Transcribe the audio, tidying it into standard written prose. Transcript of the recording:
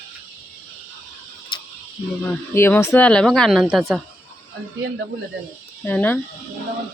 बघा, हे मस्त झालं बघ अनंताचा. आणि ते यंदा फुलं त्याला. है ना.